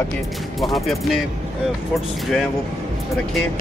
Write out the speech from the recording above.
के वहाँ पे अपने फुट्स जो हैं वो रखें।